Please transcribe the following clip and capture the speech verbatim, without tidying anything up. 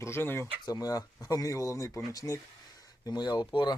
Дружиною. Це моя, мій головний помічник і моя опора.